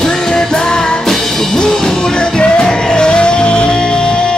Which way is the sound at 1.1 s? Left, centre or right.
Centre.